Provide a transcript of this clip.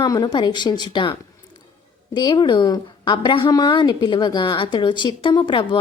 అబ్రహామును పరీక్షించుట. దేవుడు అబ్రహమా అని పిలువగా అతడు చిత్తము ప్రభువా.